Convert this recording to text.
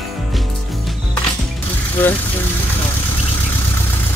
Burası.